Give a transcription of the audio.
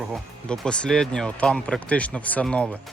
до останнього, там практично все нове.